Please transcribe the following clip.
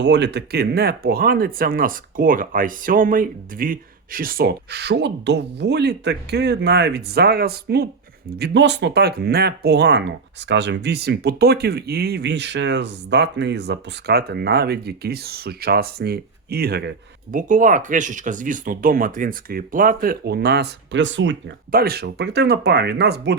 Доволі таки непоганий. Це в нас Core i7 2600, що доволі таки навіть зараз, ну, відносно так непогано. Скажем, 8 потоків, і він ще здатний запускати навіть якісь сучасні ігри. Бокова кришечка, звісно, до материнської плати у нас присутня. Далі, оперативна пам'ять у нас буде.